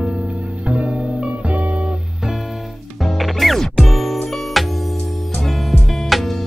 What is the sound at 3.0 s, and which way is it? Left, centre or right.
Music, centre.